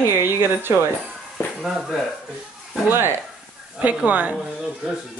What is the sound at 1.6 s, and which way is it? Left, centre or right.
Speech, centre.